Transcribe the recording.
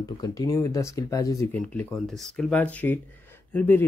To continue with the skill badges, you can click on this skill badge sheet. It will be